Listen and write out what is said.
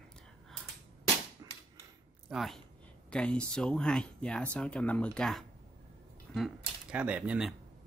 Rồi, cây số 2 giá 650k. Khá đẹp nha anh em.